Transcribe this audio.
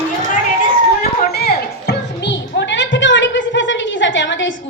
এটা স্কুল না hotel? Excuse me, হোটেলের থেকে অনেক বেশি ফ্যাসিলিটিস আছে আমাদের স্কুল।